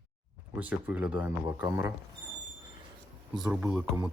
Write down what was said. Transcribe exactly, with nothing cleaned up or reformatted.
Ось як виглядає нова камера. Зробили комутатор.